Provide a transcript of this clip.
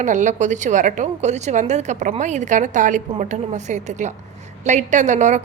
நல்லா கொதித்து வரட்டும். கொதித்து வந்ததுக்கப்புறமா இதுக்கான தாளிப்பு மட்டும் நம்ம சேர்த்துக்கலாம். லைட்டாக அந்த நுர.